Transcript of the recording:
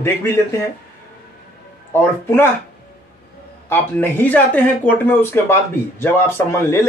देख भी लेते हैं और पुनः आप नहीं जाते हैं कोर्ट में, उसके बाद भी जब आप सम्मन ले।